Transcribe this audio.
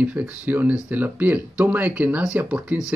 Infecciones de la piel. Toma equinácea por 15